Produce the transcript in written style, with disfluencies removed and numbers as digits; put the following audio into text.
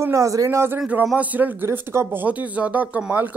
नाज़रीन drama serial गिरफ्त का बहुत ही ज़्यादा कमाल का।